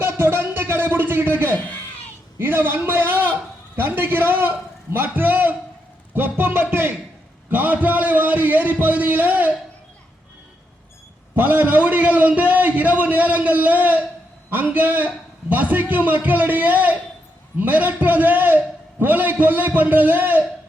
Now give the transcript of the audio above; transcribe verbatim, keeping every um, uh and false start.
தொடர்ந்து கடைபிடிச்சுக்கிட்டு இருக்கு. இதை வன்மையா கண்டிக்கிறோம். மற்றும் கொப்பம்பட்டி காற்றாலை வாரி ஏரி பகுதியில பல ரவுடிகள் வந்து இரவு நேரங்கள்ல அங்க வசிக்கும் மக்களிடையே மிரட்டுறது, கொலை கொள்ளை பண்றது.